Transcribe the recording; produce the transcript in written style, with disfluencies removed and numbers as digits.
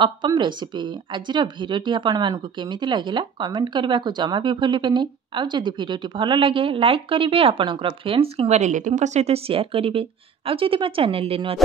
Appam recipe. ଆଜିର ଭିଡ଼ିଓଟି ଆପଣମାନଙ୍କୁ କେମିତି ଲାଗିଲା, କମେଣ୍ଟ କରିବାକୁ ଜମା ବି ଭୁଲିବେନି। ଆଉ ଯଦି ଭିଡ଼ିଓଟି ଭଲ ଲାଗେ, ଲାଇକ୍ କରିବେ, ଆପଣଙ୍କର ଫ୍ରେଣ୍ଡସ୍ କିମ୍ବା ରିଲେଟିଭଙ୍କ ସହିତ ସେୟାର କରିବେ। ଆଉ ଯଦି ମୋ ଚ୍ୟାନେଲରେ ନୂଆ